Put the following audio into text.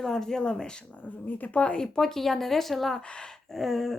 Взяла, вишила, розумієте? І поки я не вишила,